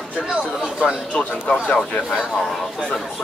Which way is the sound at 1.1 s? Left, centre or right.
Left.